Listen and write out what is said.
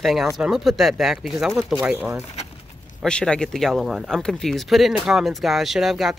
Thing else, but I'm gonna put that back because I want the white one. Or should I get the yellow one? I'm confused. Put it in the comments, guys. Should I have got